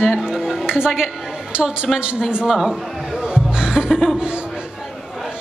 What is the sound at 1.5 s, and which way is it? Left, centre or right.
Speech, right.